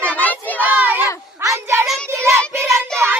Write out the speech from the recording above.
நம சிவாய. அஞ்செழுத்திலே பிறந்து.